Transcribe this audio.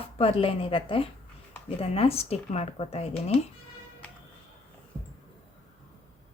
Pearl ಏನಿರುತ್ತೆ ಇದನ್ನು stick ಮಾಡ್ಕೋತಾ ಇದ್ದೀನಿ.